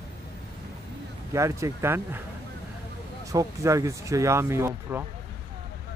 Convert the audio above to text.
Gerçekten çok güzel gözüküyor Xiaomi 10 Pro.